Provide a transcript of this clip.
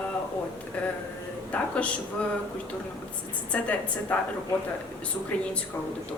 От, також в культурному це та робота з українською аудиторією.